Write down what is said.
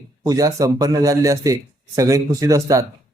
पूजा संपन्न झालेली असते. सगळे खुशीत असतात.